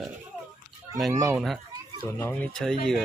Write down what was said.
แมงเม่านะฮะส่วนน้องนี่ใช้เหยื่อ